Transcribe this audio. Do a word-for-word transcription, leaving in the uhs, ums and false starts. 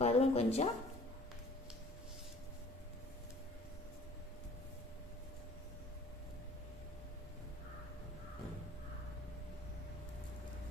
அதுவும் கொஞ்சம்.